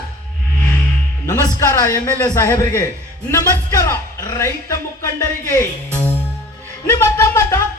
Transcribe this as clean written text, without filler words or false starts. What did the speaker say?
ನಮಸ್ಕಾರ MLA ಸಾಹೇಬರಿಗೆ. ನಮಸ್ಕಾರ ರೈತ ಮುಖಂಡರಿಗೆ. ನಿಮ್ಮ ತಮ್ಮ.